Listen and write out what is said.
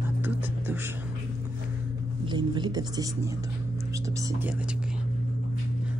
А тут душ. Для инвалидов здесь нету, чтоб сиделочкой.